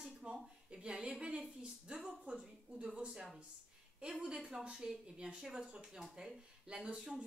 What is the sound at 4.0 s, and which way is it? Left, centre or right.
Speech, centre.